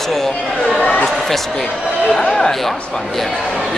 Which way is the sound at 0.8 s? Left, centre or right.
Left.